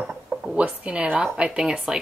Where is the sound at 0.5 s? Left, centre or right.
Right; by 2.0 s centre.